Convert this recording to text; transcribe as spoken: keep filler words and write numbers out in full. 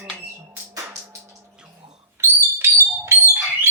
Olsun.